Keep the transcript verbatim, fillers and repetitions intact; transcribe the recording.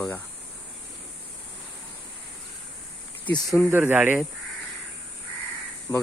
बघा, किती सुंदर झाडे आहेत. बघा.